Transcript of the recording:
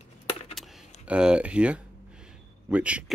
here, which